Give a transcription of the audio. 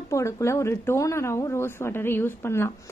போடக்குள்ள ஒரு டோனராகவும் ரோஸ் வாட்டரை யூஸ் பண்ணலாம்.